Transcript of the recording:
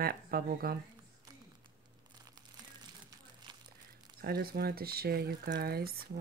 Matte Bubblegum. So I just wanted to share you guys.